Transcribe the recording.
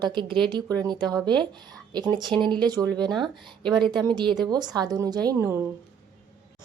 তাকে গ্রেডই করে নিতে হবে, এখানে ছেনে নিলে চলবে না। এবার এতে আমি দিয়ে দেবো স্বাদ অনুযায়ী নুন।